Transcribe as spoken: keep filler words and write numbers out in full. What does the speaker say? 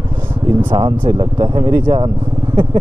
इंसान से लगता है मेरी जान।